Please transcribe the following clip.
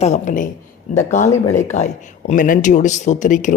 தகப்பனே, இந்த காலை வேளைக்காய் உம்மை நன்றியோடு ஸ்தோத்தரிக்கிறோம்.